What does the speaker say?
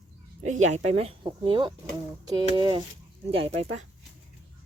เอ้ยใหญ่ไปไหม6 นิ้ว โอเค มันใหญ่ไปปะ